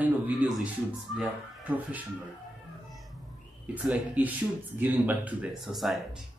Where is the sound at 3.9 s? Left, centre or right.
Centre.